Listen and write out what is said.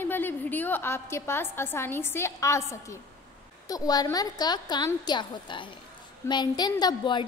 वाली वीडियो आपके पास आसानी से आ सके। तो वार्मर का काम क्या होता है? Maintain the body.